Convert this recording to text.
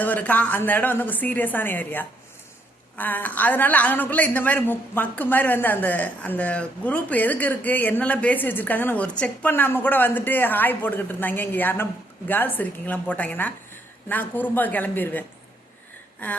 ஒரு அந்த இடம் வந்து சீரியஸான ஏரியா. அதனால அவனுக்குள்ளே இந்த மாதிரி மக்கு மாதிரி வந்து அந்த அந்த குரூப் எதுக்கு இருக்குது, என்னெல்லாம் பேசி வச்சுருக்காங்கன்னு ஒரு செக் பண்ணாமல் கூட வந்துட்டு ஹாய் போட்டுக்கிட்டு இருந்தாங்க. இங்கே யாருன்னா கேர்ள்ஸ் இருக்கீங்களா போட்டாங்கன்னா நான் குறும்பாக கிளம்பிடுவேன்.